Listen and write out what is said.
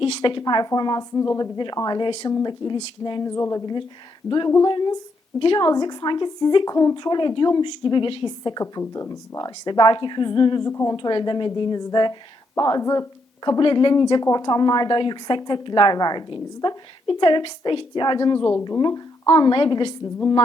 İşteki performansınız olabilir, aile yaşamındaki ilişkileriniz olabilir. Duygularınız birazcık sanki sizi kontrol ediyormuş gibi bir hisse kapıldığınızda, işte belki hüznünüzü kontrol edemediğinizde, bazı kabul edilemeyecek ortamlarda yüksek tepkiler verdiğinizde bir terapiste ihtiyacınız olduğunu anlayabilirsiniz. Bunlar